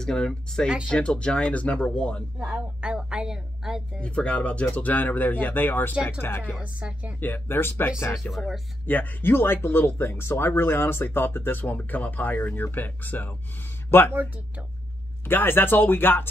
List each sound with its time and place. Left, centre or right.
0.0 s speech: centre
2.4 s a woman's voice: centre
4.0 s speech: left
6.6 s a woman's voice: centre
7.2 s speech: left
15.2 s speech: left